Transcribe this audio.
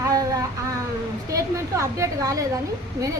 Statement update కాలేదని.